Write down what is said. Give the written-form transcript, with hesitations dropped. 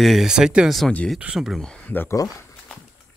Et ça a été incendié, tout simplement, d'accord.